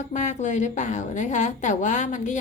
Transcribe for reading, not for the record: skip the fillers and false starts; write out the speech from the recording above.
มากๆเลยหรือเปล่านะคะ แต่ว่ามันก็